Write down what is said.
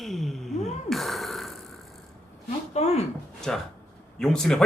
맛있다. 자, 용슨의.